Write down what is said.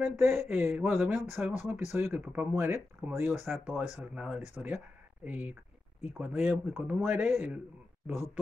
Bueno, también sabemos un episodio que el papá muere, como digo, está todo desordenado en la historia, y cuando muere, los